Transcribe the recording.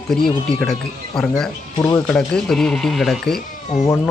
பெரிய குட்டி கிடக்கு பாருங்கள். புருவ கிடக்கு, பெரிய குட்டியும் கிடக்கு. ஒவ்வொன்றும்.